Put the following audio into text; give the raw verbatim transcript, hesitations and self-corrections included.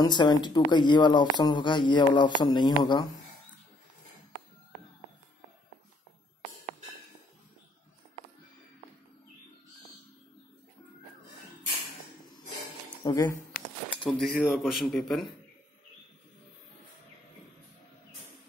One seventy two का ये वाला ऑप्शन होगा, ये वाला ऑप्शन नहीं होगा। ओके, तो this is our question paper.